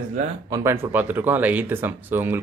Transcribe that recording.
1.4 பார்த்துட்ருக்கோம். அதில் 8th some. So உங்களுக்கு.